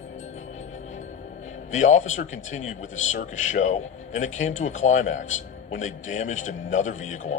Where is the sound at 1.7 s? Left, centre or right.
Left.